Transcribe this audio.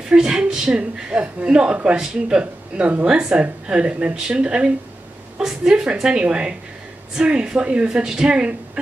For attention. Not a question, but nonetheless I've heard it mentioned. I mean, what's the difference anyway? Sorry, I thought you were vegetarian.